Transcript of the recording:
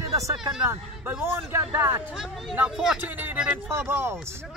The second run, but won't get that. Now 14 needed in 4 balls.